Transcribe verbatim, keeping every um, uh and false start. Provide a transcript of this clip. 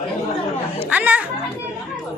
ಅಣ್ಣ.